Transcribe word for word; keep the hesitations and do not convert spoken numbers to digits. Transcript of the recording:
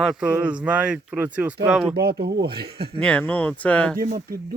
Багато знають про цю справу. Так, ти багато говорить. Ні, ну це. А Діма під.